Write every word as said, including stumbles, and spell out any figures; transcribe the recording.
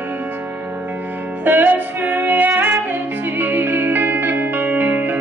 The true reality.